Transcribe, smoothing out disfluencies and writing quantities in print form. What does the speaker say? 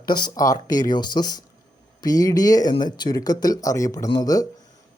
Ductus arteriosus, PDA എന്ന് ചുരുക്കത്തിൽ അറിയപ്പെടുന്നത്.